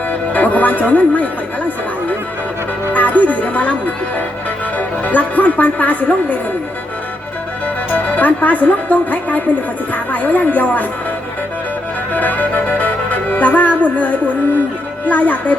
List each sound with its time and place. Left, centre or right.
0.1 s music: left
0.9 s speech: left
2.9 s speech: left
4.8 s speech: left
7.9 s speech: left
12.1 s music: left
15.0 s speech: left